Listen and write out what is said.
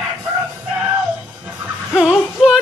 Oh, what?